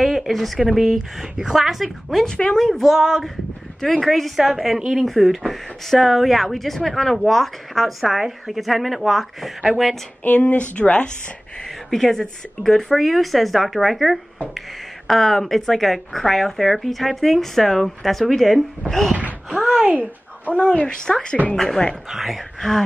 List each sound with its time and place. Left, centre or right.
0.0 s speech: centre
2.2 s speech: centre
2.6 s speech: centre
3.0 s speech: centre
3.8 s speech: centre
10.2 s speech: left
11.9 s speech: centre
19.1 s wail: right
19.8 s speech: right
20.4 s speech: left
22.1 s speech: centre
22.6 s speech: centre